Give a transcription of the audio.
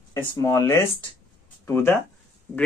Smallest to the.